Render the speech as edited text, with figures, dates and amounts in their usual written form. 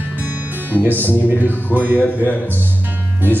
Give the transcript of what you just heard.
Мне с ними легко и опять не.